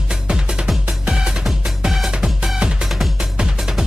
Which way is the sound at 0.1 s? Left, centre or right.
Centre.